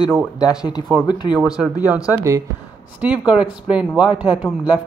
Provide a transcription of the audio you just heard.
0-84 victory over Serbia on Sunday, Steve Kerr explained why Tatum left.